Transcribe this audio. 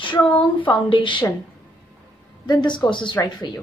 Strong foundation, then this course is right for you.